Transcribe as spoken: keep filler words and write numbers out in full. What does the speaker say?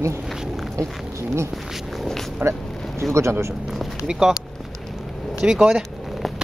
に、いち、に。あれ、ちびっこちゃんどうした？ちびっこ、ちびっこおいで。